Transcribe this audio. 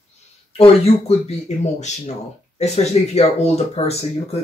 Or you could be emotional, especially if you're an older person. You could